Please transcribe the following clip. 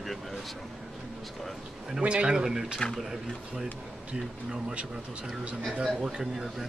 Good day, so I was glad. I know it's kind of a new team, but have you played? Do you know much about those hitters, and did that work in your advantage?